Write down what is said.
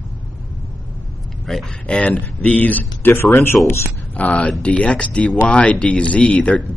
Right? And these differentials, dx, dy, dz, they're